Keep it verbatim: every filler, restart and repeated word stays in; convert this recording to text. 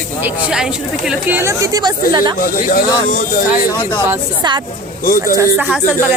एकशे ऐंशी रुपये किलो. किलो किती बसतील दादा? सात. अच्छा, सहा सात. बघायला.